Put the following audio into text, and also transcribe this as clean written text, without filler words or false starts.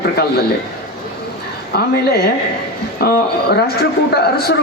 ಕಾಲದಲ್ಲಿ. ಆಮೇಲೆ ರಾಷ್ಟ್ರಕೂಟ ಅರಸರು.